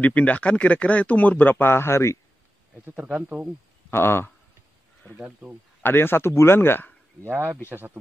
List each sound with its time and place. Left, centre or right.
0.0 s speech: left
3.2 s speech: right
3.9 s speech: left
5.4 s speech: right
5.8 s speech: left
7.2 s speech: right